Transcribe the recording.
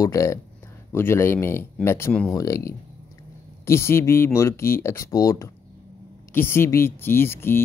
है वो जुलाई में मैक्सिमम हो जाएगी। किसी भी मुल्क की एक्सपोर्ट, किसी भी चीज़ की।